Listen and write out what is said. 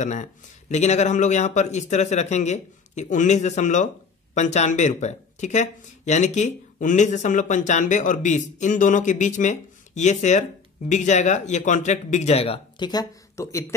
करना है। लेकिन अगर हम लोग यहाँ पर इस तरह से रखेंगे कि 19.95 रुपये, ठीक है, यानी कि 19.95 और 20, इन दोनों के बीच में ये शेयर बिक जाएगा, ये कॉन्ट्रैक्ट बिक जाएगा, ठीक है। तो इतने।